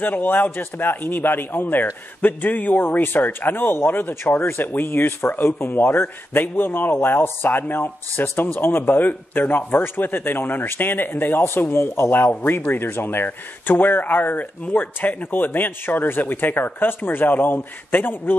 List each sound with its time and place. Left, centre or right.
0.0 s speech: left